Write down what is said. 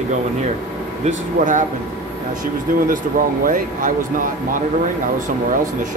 Going here. This is what happened. Now, she was doing this the wrong way. I was not monitoring. I was somewhere else in the shop.